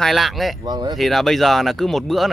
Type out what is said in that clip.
Hai lạng ấy. Vâng, thì là bây giờ là cứ một bữa.